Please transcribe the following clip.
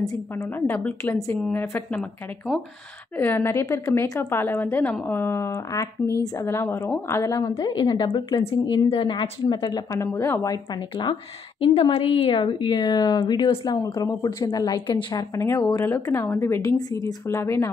Cleansing பண்ணோன்னா double cleansing effect நமக்கு கிடைக்கும். நிறைய பேருக்கு மேக்கப்பால் வந்து நம்ம ஆக்னிஸ் அதெல்லாம் வரும். அதெல்லாம் வந்து இந்த டபுள் கிளென்சிங் இந்த நேச்சுரல் மெத்தடில் பண்ணும்போது அவாய்ட் பண்ணிக்கலாம். இந்த மாதிரி வீடியோஸ்லாம் உங்களுக்கு ரொம்ப பிடிச்சிருந்தா like and share பண்ணுங்கள். ஓரளவுக்கு நான் வந்து வெட்டிங் சீரீஸ் ஃபுல்லாகவே நான்.